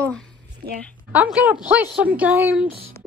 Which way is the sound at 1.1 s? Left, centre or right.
Centre.